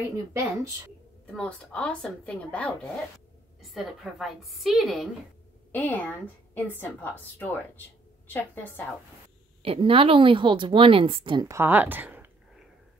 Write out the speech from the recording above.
Great new bench. The most awesome thing about it is that it provides seating and Instant Pot storage. Check this out. It not only holds one Instant Pot,